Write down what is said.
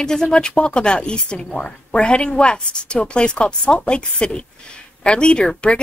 Isn't much welcome out east anymore. We're heading west to a place called Salt Lake City. Our leader,